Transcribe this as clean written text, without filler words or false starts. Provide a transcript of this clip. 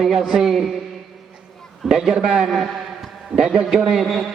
Yasir, danger man, danger জোনে।